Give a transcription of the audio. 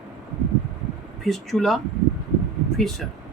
Fistula, Fisher.